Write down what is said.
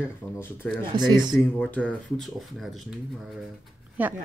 Van als het 2019 wordt voedsel, of nou, het is nu, maar... Ja.